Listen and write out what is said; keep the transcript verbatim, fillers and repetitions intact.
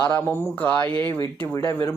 மரமும் காயை விட்டுவிட விரும்ப.